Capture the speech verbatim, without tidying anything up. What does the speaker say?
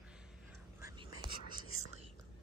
Let me make sure she's asleep.